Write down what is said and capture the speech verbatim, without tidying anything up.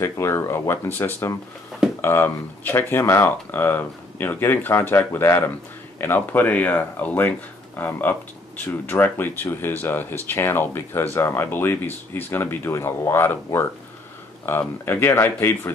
Particular uh, weapon system, um, check him out. Uh, you know, get in contact with Adam, and I'll put a, uh, a link um, up to directly to his uh, his channel, because um, I believe he's he's gonna be doing a lot of work. Um, again, I paid for